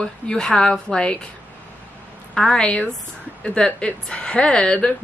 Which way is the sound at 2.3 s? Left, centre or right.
Centre.